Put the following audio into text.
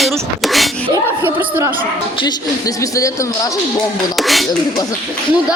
Ручку. Я просто рашу. Чуєш, ти з пістолетом рашиш бомбу нахуй. Я говорю, Ну да.